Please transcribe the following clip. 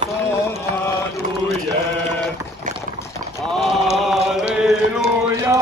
Raduje. Aleluja.